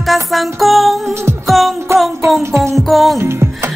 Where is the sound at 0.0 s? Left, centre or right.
Centre.